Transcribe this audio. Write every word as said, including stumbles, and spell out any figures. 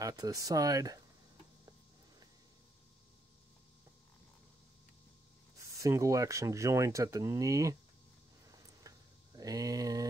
Out to the side. Single action joint at the knee. And